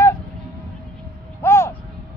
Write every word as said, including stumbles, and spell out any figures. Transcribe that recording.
Left. Pause.